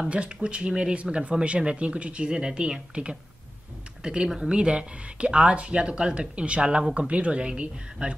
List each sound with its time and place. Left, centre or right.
0.0 s speech: right